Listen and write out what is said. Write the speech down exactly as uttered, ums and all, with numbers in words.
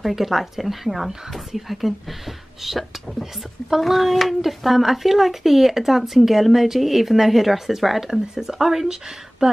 Very good lighting. Hang on, I'll see if I can shut this blind. Um, I feel like the dancing girl emoji, even though her dress is red and this is orange, but